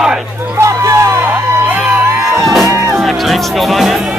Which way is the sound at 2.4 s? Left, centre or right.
Centre.